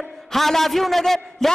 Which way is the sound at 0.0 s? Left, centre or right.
Centre.